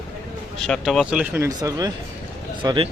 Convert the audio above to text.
7টা 45 minute ছাড়বে, sorry.